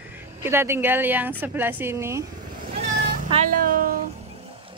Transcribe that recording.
Kita tinggal yang sebelah sini. Halo. Halo.